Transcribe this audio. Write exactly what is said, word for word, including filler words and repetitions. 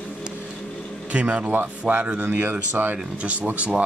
Came out a lot flatter than the other side, and it just looks a lot